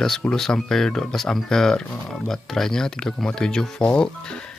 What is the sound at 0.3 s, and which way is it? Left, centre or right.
Speech, centre.